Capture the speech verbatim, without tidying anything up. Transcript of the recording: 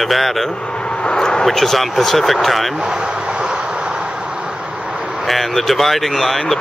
Nevada, which is on Pacific time. And the dividing line, the